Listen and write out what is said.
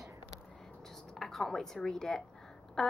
Just, I can't wait to read it.